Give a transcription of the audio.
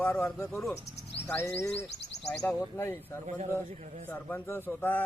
अर्ज करू काहीही फायदा होत नाही. सरपंच स्वतः.